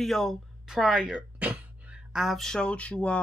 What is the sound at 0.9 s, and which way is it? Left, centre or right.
Speech, right.